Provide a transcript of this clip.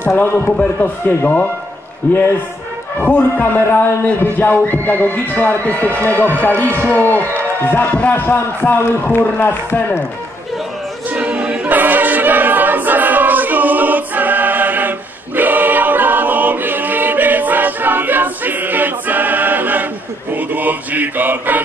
Salonu Hubertowskiego jest chór kameralny Wydziału Pedagogiczno-Artystycznego w Kaliszu. Zapraszam cały chór na scenę. Pudło dzika.